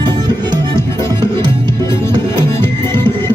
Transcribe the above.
(no speech)